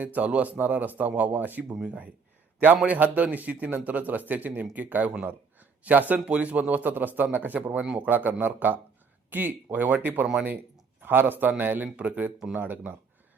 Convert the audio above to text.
चालू असणारा रस्ता व्हावा अशी भूमिका आहे. त्यामुळे हद्द निश्चितीनंतरच रस्त्याचे नेमके काय होणार? शासन पोलीस बंदोबस्तात रस्ता नकाशाप्रमाणे मोकळा करणार का, की वहिवाटीप्रमाणे हा रस्ता न्यायालयीन प्रक्रियेत पुन्हा अडकणार?